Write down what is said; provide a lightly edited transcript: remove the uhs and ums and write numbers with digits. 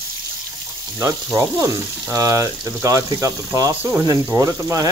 No problem. The guy picked up the parcel and then brought it to my